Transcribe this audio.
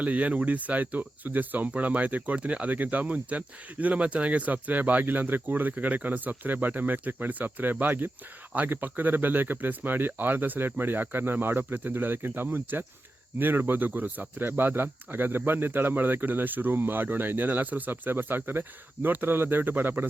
ಏನು ಉಡಿಸಾಯ್ತು ಸುದ್ದಿ ಸಂಪೂರ್ಣ ಮಾಹಿತಿ ಕೊಡ್ತೀನಿ. ಅದಕ್ಕಿಂತ ಮುಂಚೆ ಇದು ನಮ್ಮ ಚಾನಲ್ಗೆ ಸಬ್ಸ್ಕ್ರೈಬ್ ಆಗಿಲ್ಲ ಅಂದರೆ ಕೂಡಲೇ ಕೆಳಗಡೆ ಕಾಣೋ ಸಬ್ಸ್ಕ್ರೈಬ್ ಬಟನ್ ಮೇಲೆ ಕ್ಲಿಕ್ ಮಾಡಿ ಸಬ್ಸ್ಕ್ರೈಬ್ ಆಗಿ, ಹಾಗೆ ಪಕ್ಕದ bell icon press ಮಾಡಿ, ಆಲ್ ಸೆಲೆಕ್ಟ್ ಮಾಡಿ. ಯಾಕಂದ್ರೆ ನಾನು ಮಾಡೋ ಪ್ರತಿಯೊಂದು ಅದಕ್ಕಿಂತ ಮುಂಚೆ ನೀವು ನೋಡ್ಬೋದು ಗುರು. ಸಬ್ಸ್ಕ್ರೈಬ್ ಆದ್ರ ಹಾಗಾದ್ರೆ ಬನ್ನಿ, ತಡ ಮಾಡೋದಕ್ಕೆ ವಿಡಿಯೋನ ಶುರು ಮಾಡೋಣ. ಇನ್ನೇನೆಲ್ಲ ಸಬ್ಸ್ಕ್ರೈಬರ್ಸ್ ಆಗ್ತಾರೆ ನೋಡ್ತಾರಲ್ಲ, ದಯವಿಟ್ಟು ಪಟ ಪಟ.